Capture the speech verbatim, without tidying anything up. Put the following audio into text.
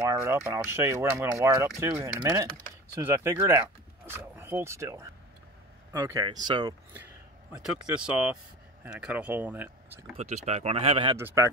Wire it up, and I'll show you where I'm gonna wire it up to in a minute, as soon as I figure it out. So hold still. Okay, so I took this off and I cut a hole in it so I can put this back on. I haven't had this back